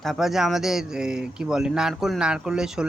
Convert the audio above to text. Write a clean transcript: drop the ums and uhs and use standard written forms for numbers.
তারপর যে আমাদের কী বলে নারকোলের ছোলা।